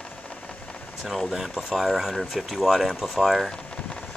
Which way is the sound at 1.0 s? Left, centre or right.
Centre.